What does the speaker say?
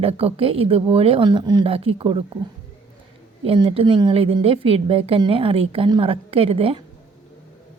ഇടയ്ക്കൊക്കെ ഇതുപോലെ ഒന്ന് ഉണ്ടാക്കി കൊടുക്കൂ. എന്നിട്ട് നിങ്ങളിതിന്റെ ഫീഡ്ബാക്ക് എന്നെ അറിയിക്കാൻ മറക്കരുതേ.